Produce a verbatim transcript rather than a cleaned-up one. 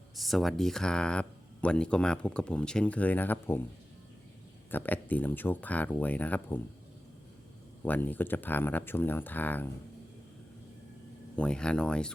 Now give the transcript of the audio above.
สวัสดีครับ วันนี้ก็มาพบกับผมเช่นเคยนะครับผม กับแอดตีนำโชคพารวยนะครับผม วันนี้ก็จะพามารับชมแนวทาง หวยฮานอย